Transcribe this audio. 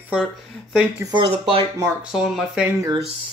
Thank you for the bite marks on my fingers.